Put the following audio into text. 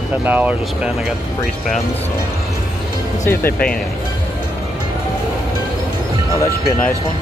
$10 a spin. I got the free spins, so let's see if they pay anything. Oh, that should be a nice one.